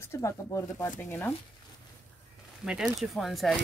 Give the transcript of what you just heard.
Next பார்க்க போகிறது பார்த்தீங்கன்னா மெட்டல் ஷிஃபான் சாரீ.